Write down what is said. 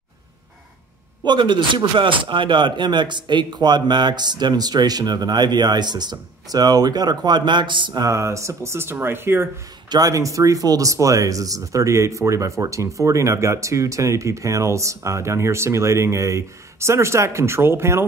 Welcome to the Superfast i.MX8 QuadMax demonstration of an IVI system. So we've got our QuadMax simple system right here, driving three full displays. This is the 3840 by 1440, and I've got two 1080p panels down here simulating a center stack control panel.